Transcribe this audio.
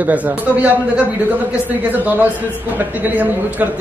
पैसा। तो अभी आपने देखा वीडियो के अंदर किस तरीके से दोनों स्किल्स को प्रैक्टिकली हम यूज करते।